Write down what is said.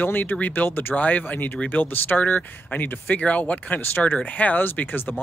Still need to rebuild the drive. I need to rebuild the starter. I need to figure out what kind of starter it has because the